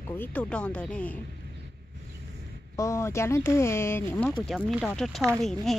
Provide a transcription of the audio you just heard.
Kuv ib tug do ntawd ne. Ua cas leej twg niam muab kuv cov me dos rho rho li ne?